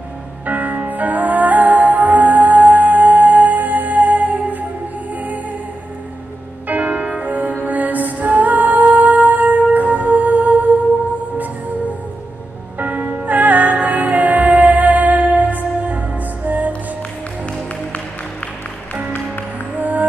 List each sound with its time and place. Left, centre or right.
0.5 s music: right
6.7 s music: right
12.7 s music: right
19.8 s music: right